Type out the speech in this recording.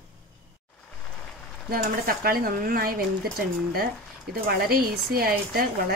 ഇതാ നമ്മുടെ തക്കാളി നന്നായി വെന്തിട്ടുണ്ട്. ഇത് വളരെ ഈസി ആയിട്ട് വളരെ